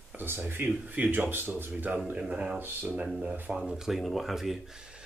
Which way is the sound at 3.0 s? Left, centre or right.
Centre.